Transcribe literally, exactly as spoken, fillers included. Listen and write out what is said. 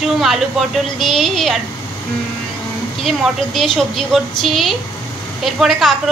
আলু পটল দিয়ে আর কি যে মটর দিয়ে সবজি করছি। এরপরে কাঁকরোল।